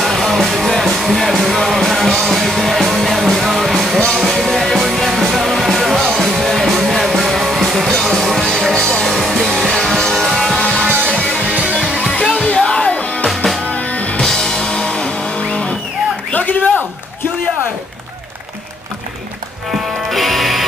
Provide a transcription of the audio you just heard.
Always there, never alone. Always there, never alone. Always there, never alone. Always there, never alone. So throw away your phone and kill the eye. Kill the eye! Dank jullie wel! Kill the eye!